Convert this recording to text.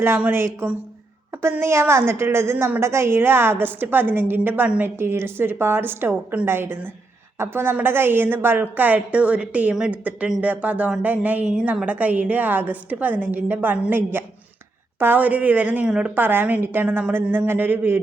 അസ്സലാമു അലൈക്കും. അപ്പോൾ ഇന്ന് ഞാൻ വന്നിട്ടുള്ളത് നമ്മുടെ കയ്യിൽ ആഗസ്റ്റ് 15-ന്റെ ബൺ മെറ്റീരിയൽസ് ഒരുപാട് സ്റ്റോക്ക് ഉണ്ടായിരുന്നു. അപ്പോൾ നമ്മുടെ കയ്യിൽ നിന്ന് ബൾക്കായിട്ട് ഒരു ടീം എടുത്തിട്ടുണ്ട്. അപ്പോൾ അതുകൊണ്ട് തന്നെ ഇനി നമ്മുടെ കയ്യിൽ ആഗസ്റ്റ് 15-ന്റെ ബണ്ണില്ല. അപ്പോൾ ആ ഒരു വിവരം നിങ്ങളോട് പറയാൻ വേണ്ടിയിട്ടാണ് നമ്മൾ ഇന്നിങ്ങനെ ഒരു വീഡിയോ.